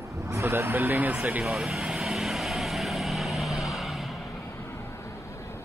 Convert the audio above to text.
So that building is City Hall.